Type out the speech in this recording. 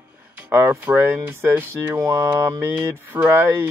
Her friend says she want meat fry.